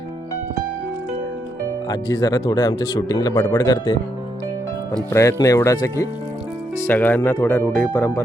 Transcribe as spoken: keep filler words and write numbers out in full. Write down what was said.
आजी जरा थोडं आमच्या शूटिंगला बडबड करते, पण प्रयत्न एवढाच आहे की सगळ्यांना थोड्या रूढी परंपरा.